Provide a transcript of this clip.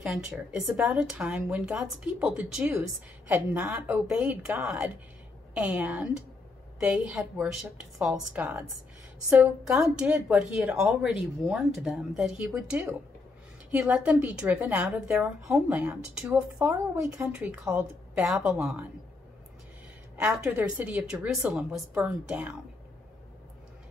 Adventure is about a time when God's people, the Jews, had not obeyed God and they had worshipped false gods. So God did what he had already warned them that he would do. He let them be driven out of their homeland to a faraway country called Babylon after their city of Jerusalem was burned down.